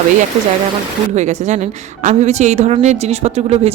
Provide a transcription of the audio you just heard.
এই একটা জায়গায় আমার ভুল হয়ে গেছে জানেন, আমি ভেবেছি এই ধরনের জিনিসপত্রগুলো ভেজে।